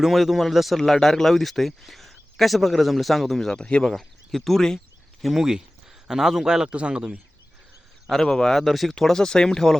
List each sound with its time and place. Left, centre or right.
0.0 s speech: centre
3.6 s speech: left
3.9 s speech: centre
5.2 s speech: centre
6.7 s speech: right
8.1 s speech: centre
8.5 s speech: centre